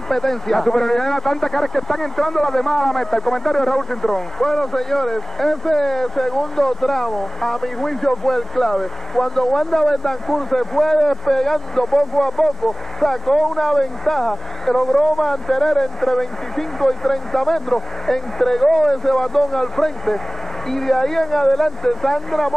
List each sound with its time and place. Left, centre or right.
0.1 s speech: centre